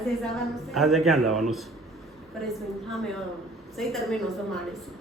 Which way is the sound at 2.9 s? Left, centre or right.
Centre.